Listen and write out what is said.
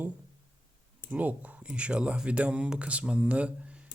Look. İnşallah videomun bu kısmını.